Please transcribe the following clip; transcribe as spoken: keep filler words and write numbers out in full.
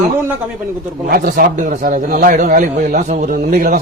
அமௌண்ட்னா கம்மி பண்ணி கொடுத்துருப்போம். மாத்திரை சாப்பிட்டுக்கிறேன் சார். அது நல்லா ஆயிடும், வேலைக்கு போயிடலாம். ஸோ ஒரு நம்பிக்கையில தான்.